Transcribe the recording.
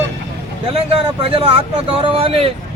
తెలంగాణ ప్రజల ఆత్మ గౌరవాన్ని.